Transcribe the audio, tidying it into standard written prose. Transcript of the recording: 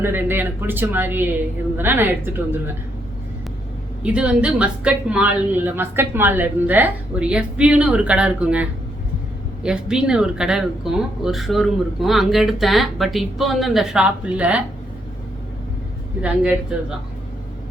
ரெண்டு எனக்கு பிடிச்ச மாதிரி இருந்ததுன்னா நான் எடுத்துகிட்டு வந்துடுவேன். இது வந்து மஸ்கட் மாலில் இருந்த ஒரு எஃபின்னு ஒரு கடை இருக்குங்க. எஃபின்னு ஒரு கடை இருக்கும், ஒரு ஷோரூம் இருக்கும். அங்கே எடுத்தேன். பட் இப்போ வந்து அந்த ஷாப் இல்லை. இது அங்கே எடுத்தது தான்.